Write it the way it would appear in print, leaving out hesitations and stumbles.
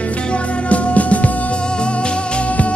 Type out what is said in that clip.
One and all.